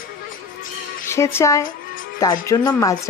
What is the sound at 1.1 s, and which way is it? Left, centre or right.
A woman's voice, centre.